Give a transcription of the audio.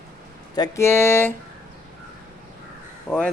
ചക്കിയേ. പോയ.